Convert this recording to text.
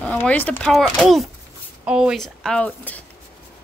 Why is the power always out?